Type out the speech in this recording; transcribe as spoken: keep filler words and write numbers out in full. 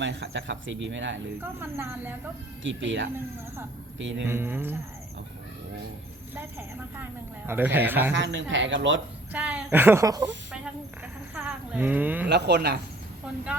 ไมจะขับ ซี บี ไม่ได้หรือ ก็มันนานแล้วก็ กี่ปีละ หนึ่งแล้วค่ะ ปีหนึ่ง อืม ใช่ โอ้โห ได้แผลมาข้างหนึ่งแล้ว เอาได้แผลข้าง มาข้างหนึ่งแผลกับรถ ใช่ค่ะไปทั้งไปทั้งข้างเลย อืม แล้วคนอ่ะ คนก็